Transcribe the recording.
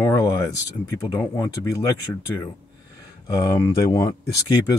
Moralized, and people don't want to be lectured to. They want escapism.